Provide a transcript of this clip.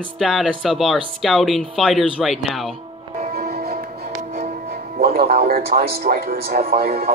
Status of our scouting fighters right now. One of our TIE strikers have fired.